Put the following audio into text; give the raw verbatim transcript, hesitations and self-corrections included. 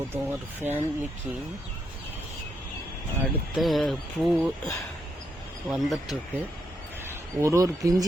போதும் ஒரு ஃபேமிலிக்கு. அடுத்த பூ வந்துட்டுருக்கு. ஒரு ஒரு பிஞ்சு.